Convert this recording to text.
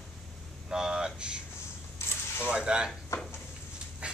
Notch, something like that.